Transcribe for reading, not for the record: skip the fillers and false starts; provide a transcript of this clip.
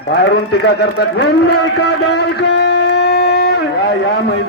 बाहेरून टीका करतात. मुंबई का डालकर. या.